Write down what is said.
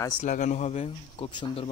Tiles লাগানো হবে খুব সুন্দর।